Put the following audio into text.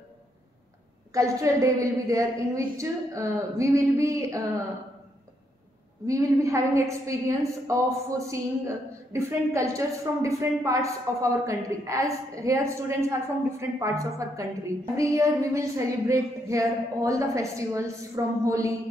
Cultural day will be there, in which we will be having experience of seeing different cultures from different parts of our country, as here students are from different parts of our country. Every year we will celebrate here all the festivals from Holi.